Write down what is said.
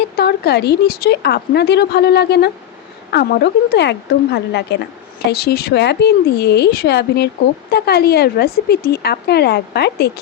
তরকারি নিশ্চয়ই আপনাদেরও ভালো লাগে না, আমারও কিন্তু একদম ভালো লাগে না। তাই সেই সয়াবিন দিয়েই সয়াবিনের কোপ্তা কালিয়ার রেসিপিটি আপনারা একবার দেখে।